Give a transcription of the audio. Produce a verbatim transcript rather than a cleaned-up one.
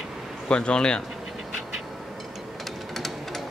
灌装链。